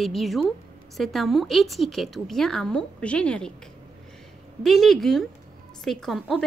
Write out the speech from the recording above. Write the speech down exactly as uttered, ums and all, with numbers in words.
Des bijoux, c'est un mot étiquette ou bien un mot générique. Des légumes, c'est comme.